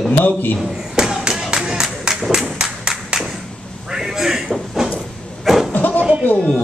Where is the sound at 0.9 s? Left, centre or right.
Centre.